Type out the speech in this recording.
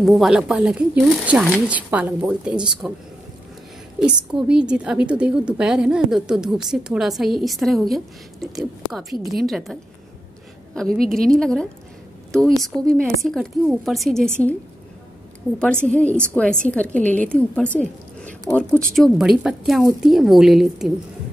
वो वाला पालक है जो चाइनीज पालक बोलते हैं जिसको। इसको भी अभी तो देखो दोपहर है ना, तो धूप से थोड़ा सा ये इस तरह हो गया, तो काफ़ी ग्रीन रहता है, अभी भी ग्रीन ही लग रहा है। तो इसको भी मैं ऐसे करती हूँ, ऊपर से जैसी है ऊपर से है, इसको ऐसे करके ले लेती हूँ ऊपर से, और कुछ जो बड़ी पत्तियाँ होती है वो ले लेती हूँ।